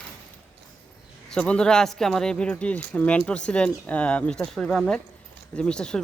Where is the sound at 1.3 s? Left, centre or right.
Centre.